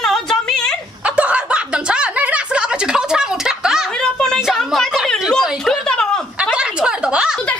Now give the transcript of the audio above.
हो जमीन। आ तोहर बाप दम छ नहीं रास लाबै छै घौछा में उठा क। नहीं रोपो नहीं हम कह देलियै लोग छोड़ देबा हम। आ तोरा छोड़ देबा। तू।